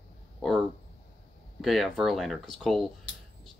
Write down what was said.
Or, yeah, Verlander, because Cole.